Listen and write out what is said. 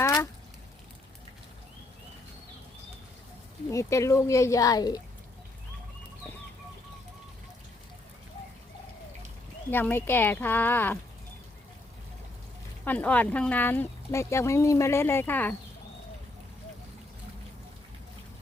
มีแต่ลูกใหญ่ๆ ยังไม่แก่ค่ะ อ่อนๆทั้งนั้นยังไม่มีเมล็ดเลยค่ะ